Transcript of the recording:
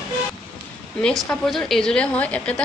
Next কাপোৰযোৰ এইযোৰে হয়, একেটা।